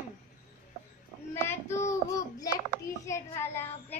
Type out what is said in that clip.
मैं तो वो black T shirt वाला, ब्लैक।